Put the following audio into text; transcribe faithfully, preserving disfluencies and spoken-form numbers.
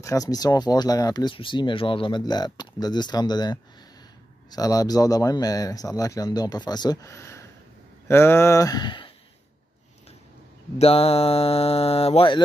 Transmission, il va falloir que je la remplisse aussi, mais genre, je vais mettre de la, de la dix trente dedans. Ça a l'air bizarre de même, mais ça a l'air que l'Honda, on peut faire ça. Euh... Dans... Ouais, là,